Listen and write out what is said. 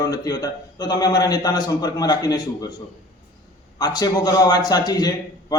નથી હોતા, તો તમે અમારા નેતાના સંપર્કમાં રાખીને શું કરશો? આક્ષેપો કરવા વાત સાચી છે, પણ.